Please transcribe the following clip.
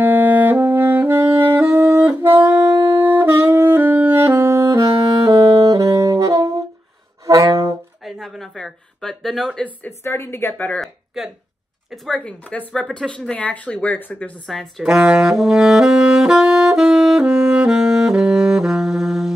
I didn't have enough air, but the note is, it's starting to get better. Good. It's working. This repetition thing actually works. Like there's a science to it.